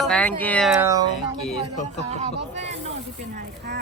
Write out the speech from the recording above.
Thank you. Thank you. เอาบ่แฟนน้องที่เป็นไห้ค่ะ.